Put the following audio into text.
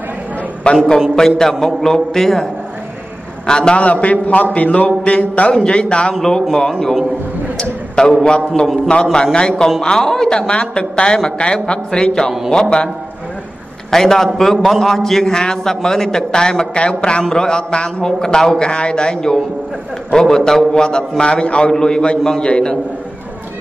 ប៉ិនកុំពេញតែមុខលោកទេ អាដល់ទៅពេលផុតពីលោកទេទៅ និយាយដើមលោកហ្មងញោម ទៅវត្តភ្នំត្នោតមួយថ្ងៃ កុំឲ្យតែបានទឹកតែមួយកែវ ផឹកស្រីចង់ងាប់បាទ ហើយដល់ធ្វើបន់អស់ជាង50ម៉ឺននេះ ទឹកតែមួយកែវ500 អត់បានហូប ក្តៅក្រហាយដែរញោម។ អូ បើទៅវត្តអាត្មាវិញ ឲ្យលុយវិញហ្មងនិយាយហ្នឹង។